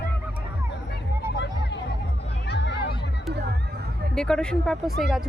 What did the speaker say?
Decoration purpose এই গাছ।